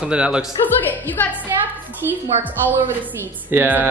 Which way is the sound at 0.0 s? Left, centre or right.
Centre.